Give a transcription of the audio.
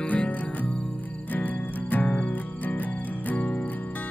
Window.